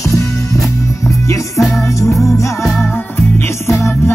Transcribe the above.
Y está la lluvia, y está la